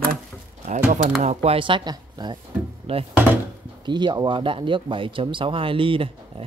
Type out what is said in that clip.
Đây. Đấy, có phần quay sách này. Đấy. Đây. Ký hiệu đạn điếc 7.62 ly này. Đấy.